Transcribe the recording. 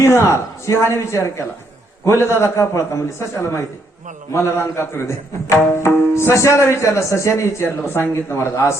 सिंह आला. सिंहाने विचार केला, कोल्हे दादा का पळता? म्हणजे सशाला माहिती, मला रान कातरू दे. सशाला विचारलं, सशाने विचारलं, सांगितलं महाराज आज.